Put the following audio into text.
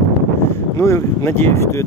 Ну и надеюсь, что